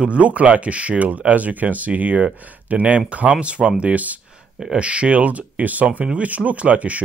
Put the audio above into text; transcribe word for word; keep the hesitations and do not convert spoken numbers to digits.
To look like a shield. As you can see here, the name comes from this. A shield is something which looks like a shield.